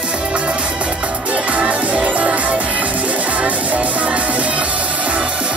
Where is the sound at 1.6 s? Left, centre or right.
Right.